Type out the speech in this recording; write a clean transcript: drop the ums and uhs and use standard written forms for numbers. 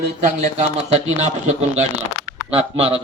चांगल्या कामासाठी अपशकून काढला नाथ महाराज.